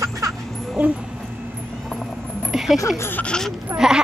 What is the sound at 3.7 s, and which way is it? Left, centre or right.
Speech, right.